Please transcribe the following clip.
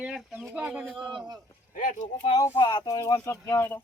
યાર, તમે તો આગળ જતા રહો. અરે ટોકો પાવો પણ આ તો એમ ચોક ગયા હોય તો.